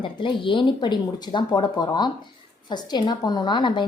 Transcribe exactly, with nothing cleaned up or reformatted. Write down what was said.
இந்த இடத்துல ஏணிப்படி முடிச்சு தான் போட போகிறோம். ஃபஸ்ட்டு என்ன பண்ணணும்னா நம்ம.